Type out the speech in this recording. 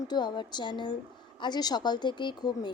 To our channel. আজকে সকাল থেকেই খুব মেঘ।